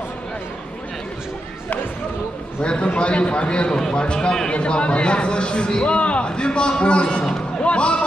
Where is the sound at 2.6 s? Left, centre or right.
Left.